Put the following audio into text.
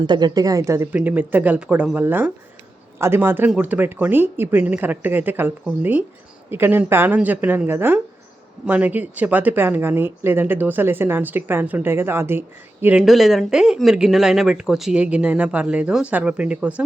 అంత గట్టిగా అవుతుంది పిండి మెత్తగా కలుపుకోవడం వల్ల. అది మాత్రం గుర్తుపెట్టుకొని ఈ పిండిని కరెక్ట్గా అయితే కలుపుకోండి. ఇక్కడ నేను ప్యాన్ అని చెప్పినాను కదా, మనకి చపాతీ ప్యాన్ కానీ లేదంటే దోశలు వేసే non stick fans ఉంటాయి కదా అది, ఈ రెండు లేదంటే మీరు గిన్నెలో అయినా పెట్టుకోవచ్చు, ఏ గిన్నె అయినా పర్లేదు సర్వపిండి కోసం.